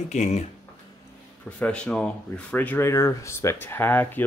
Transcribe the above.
Viking professional refrigerator, spectacular.